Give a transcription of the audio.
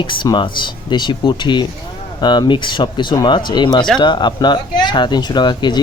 Mix মাছ, দেশি পুঁটি, mix সব কিছু মাছ। এই মাছটা আপনার 350 টাকা কেজি।